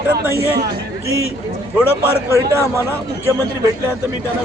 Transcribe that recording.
वाटत नाहीये की थोडंफार कळतं आम्हाला. मुख्यमंत्री भेटल्यानंतर मी त्यांना.